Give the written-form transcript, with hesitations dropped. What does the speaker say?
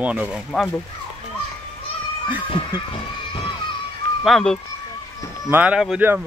One of them. Mambo. Mambo. Marahaba, jambo.